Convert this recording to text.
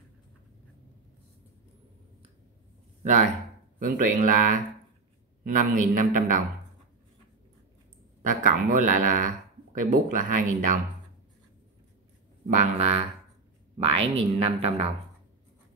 Rồi, quyển truyện là 5.500 đồng. Ta cộng với lại là cây bút là 2.000 đồng, bằng là 7.500 đồng.